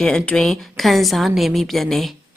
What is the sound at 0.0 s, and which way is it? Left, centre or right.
A woman's voice, centre.